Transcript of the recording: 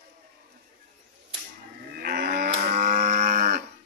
(no speech)